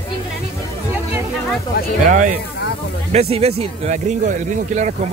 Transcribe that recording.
Mira, ve. Bessie, Bessie, el gringo quiere hablar con vos.